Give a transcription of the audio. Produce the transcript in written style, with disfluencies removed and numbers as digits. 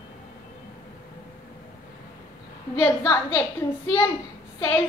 Việc dọn dẹp thường xuyên sẽ